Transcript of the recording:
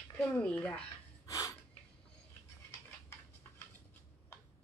폅니다.